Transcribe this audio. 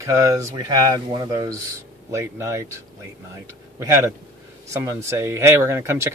Because we had one of those late night. We had someone say, hey, we're going to come check